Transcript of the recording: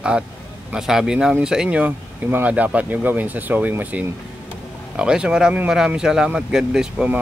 At masabi namin sa inyo yung mga dapat nyo gawin sa sewing machine. Okay, so maraming maraming salamat. God bless po mga.